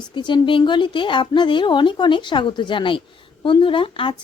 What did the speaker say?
Kitchen বেঙ্গলিতে আপনাদের অনেক অনেক স্বাগত জানাই। বন্ধুরা, আজ